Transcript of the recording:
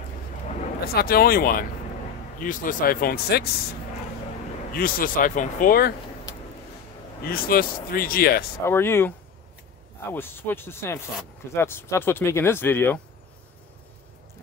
That's not the only one. Useless iPhone 6, useless iPhone 4, useless 3GS. How are you? I would switch to Samsung because that's what's making this video.